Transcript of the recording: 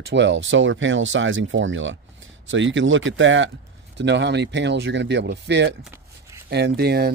12 solar panel sizing formula. So you can look at that to know how many panels you're going to be able to fit. And then